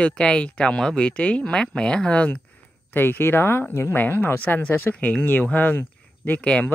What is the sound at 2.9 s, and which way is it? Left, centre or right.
Speech, left.